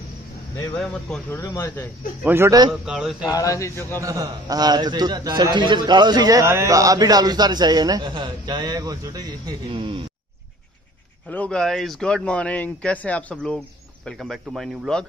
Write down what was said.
नहीं भाई, मत कौन छोड़ रहे हमारे चाय। कौन छोटे? कालो से। काला से जो कम। हाँ तो चल ठीक है, कालो से है तो अभी डालू सारे चाहिए ना। चाय है कौन छोटे? Hello guys, good morning, कैसे हैं आप सब लोग? Welcome back to my new blog.